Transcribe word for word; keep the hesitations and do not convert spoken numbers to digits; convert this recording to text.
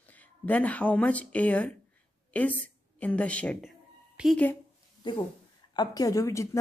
Then how much air is in the shed. ठीक है, देखो अब क्या, जो भी जितना।